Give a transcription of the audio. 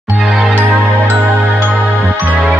(no speech)